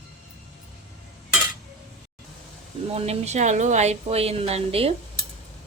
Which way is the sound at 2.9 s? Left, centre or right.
Right.